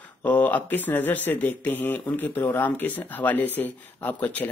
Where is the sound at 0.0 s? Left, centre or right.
Left.